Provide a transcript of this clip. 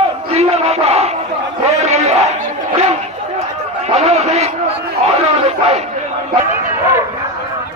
சின்ன பாப்பா 11 60 பாயிண்ட்.